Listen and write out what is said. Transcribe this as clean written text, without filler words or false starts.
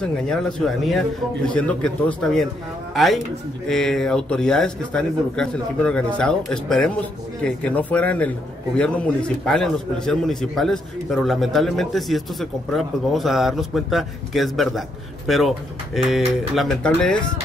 Engañar a la ciudadanía diciendo que todo está bien. Hay autoridades que están involucradas en el crimen organizado. Esperemos que no fuera en el gobierno municipal, en los policías municipales, pero lamentablemente si esto se comprueba, pues vamos a darnos cuenta que es verdad. Pero lamentable es.